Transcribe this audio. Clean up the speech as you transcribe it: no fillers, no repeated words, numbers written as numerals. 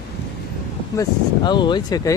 બસ આવું હોય છે કંઈ.